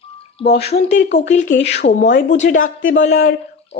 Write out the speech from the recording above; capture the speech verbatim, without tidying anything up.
বসন্তের কোকিলকে সময় বুঝে ডাকতে বলার।